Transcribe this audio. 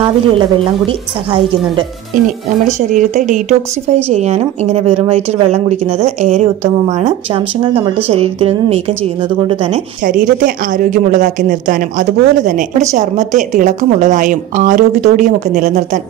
രാവിലെയുള്ള വെള്ളം കൂടി സഹായിക്കുന്നുണ്ട്. ഇനി നമ്മുടെ ശരീരത്തെ ഡീടോക്സിഫൈ ചെയ്യാനും ഇങ്ങനെ വെറും വയറ്റിൽ വെള്ളം കുടിക്കുന്നത് ഏറെ ഉത്തമമാണ്. വിഷാംശങ്ങൾ നമ്മുടെ ശരീരത്തിൽ നിന്നും നീക്കം ചെയ്യുന്നത് കൊണ്ട് തന്നെ ശരീരത്തെ ആരോഗ്യമുള്ളതാക്കി നിർത്താനും അതുപോലെ തന്നെ നമ്മുടെ ചർമ്മത്തെ തിളക്കമുള്ളതായും ആരോഗ്യത്തോടെയും ഒക്കെ നിലനിർത്താൻ